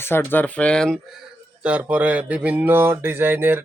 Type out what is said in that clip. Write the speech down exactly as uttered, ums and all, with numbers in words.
Charger fan, তারপরে বিভিন্ন ডিজাইনের।